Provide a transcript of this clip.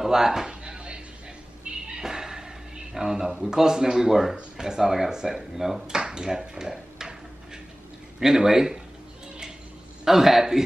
A lot. I don't know. We're closer than we were. That's all I got to say, you know? We happy for that. Anyway, I'm happy.